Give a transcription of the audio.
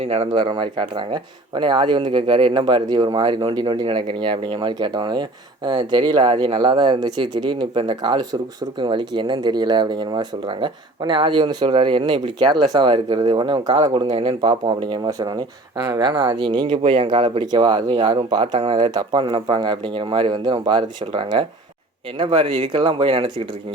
நடந்து வர்ற மாதிரி காட்டுறாங்க. உடனே ஆதி வந்து கேட்காரு, என்ன பாரதி ஒரு மாதிரி நொண்டி நொண்டி நடக்கிறீங்க அப்படிங்கிற மாதிரி கேட்டோடனே, தெரியல ஆதி, நல்லா தான் இருந்துச்சு, திடீர்னு இப்போ இந்த கால் சுருக்கு சுருக்குன்னு வலிக்கு என்னன்னு தெரியல அப்படிங்கிற மாதிரி சொல்கிறாங்க. உடனே ஆதி வந்து சொல்கிறாரு, என்ன இப்படி கேர்லெஸ்ஸாக இருக்கிறது, உடனே உன் காலை கொடுங்க என்னன்னு பார்ப்போம் அப்படிங்கிற மாதிரி சொன்னோடனே, வேணாம் ஆதி, நீங்கள் போய் என் காலை பிடிக்கவா, அதுவும் யாரும் பார்த்தாங்கன்னா ஏதாவது தப்பாக நினைப்பாங்க அப்படிங்கிற மாதிரி வந்து நம்ம பாரதி சொல்கிறாங்க. என்ன பாரதி இதுக்கெல்லாம் போய் நினச்சிக்கிட்டு இருக்கீங்க?